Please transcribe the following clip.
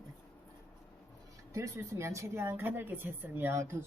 될 수 있으면 최대한 가늘게 채 썰면 더.